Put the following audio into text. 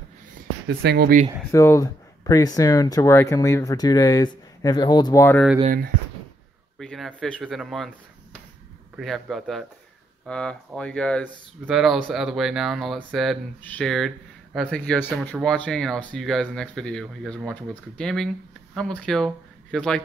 This thing will be filled pretty soon to where I can leave it for 2 days. And if it holds water, then we can have fish within a month. Pretty happy about that. All you guys, with that all out of the way now and all that said and shared, thank you guys so much for watching, and I'll see you guys in the next video. You guys have been watching World's Kill Gaming. I'm World's Kill. If you guys like